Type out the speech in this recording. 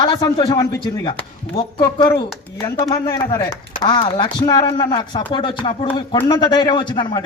చాలా సంతోషం అనిపించింది. ఇక ఒక్కొక్కరు ఎంతమంది అయినా సరే ఆ లక్ష్మీనారాయణ నాకు సపోర్ట్ వచ్చినప్పుడు కొండంత ధైర్యం వచ్చింది అనమాట.